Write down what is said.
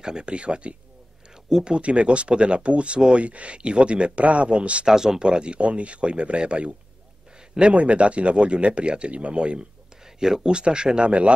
Neka me prihvati. Uputi me, Gospode, na put svoj i vodi me pravom stazom poradi onih koji me vrebaju. Nemoj me dati na volju neprijateljima mojim, jer ustaše na me.